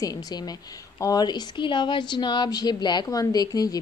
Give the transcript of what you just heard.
Same same है। और इसके अलावा जनाब ये ब्लैक वन देख लें, ये।